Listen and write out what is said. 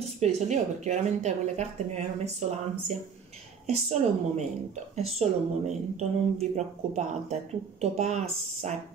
Sospiro di sollievo perché veramente quelle carte mi avevano messo l'ansia. È solo un momento, è solo un momento, non vi preoccupate, tutto passa.